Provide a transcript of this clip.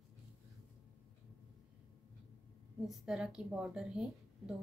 इस तरह की बॉर्डर है।